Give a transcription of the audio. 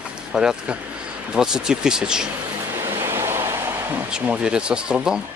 Порядка 20 тысяч. Чему верится с трудом.